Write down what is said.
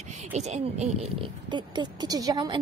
تشجعهم.